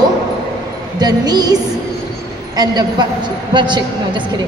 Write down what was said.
The knees, and the butt cheek. No, just kidding.